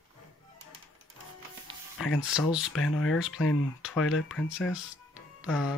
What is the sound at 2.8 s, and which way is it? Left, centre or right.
Speech, left.